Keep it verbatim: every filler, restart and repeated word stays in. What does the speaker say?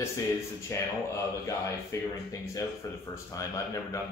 This is the channel of a guy figuring things out for the first time. I've never done